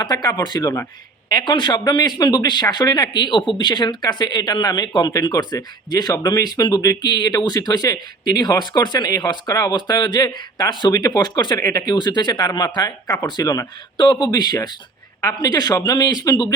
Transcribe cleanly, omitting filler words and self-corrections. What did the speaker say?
মাথায় কাপড় ছিল না। এখন শবনম ইয়াসমিন বুবলির শাশুড়ি নাকি অপু বিশ্বাসের কাছে এটার নামে কমপ্লেন করছে যে শবনম ইয়াসমিন বুবলির কি এটা উচিত হয়েছে, তিনি হজ করছেন, এই হজ করা অবস্থায় যে তার ছবিতে পোস্ট করছেন এটা কি উচিত হয়েছে, তার মাথায় কাপড় ছিল না। তো অপু বিশ্বাস, আপনি যে শবনম ইয়াসমিন বুবলির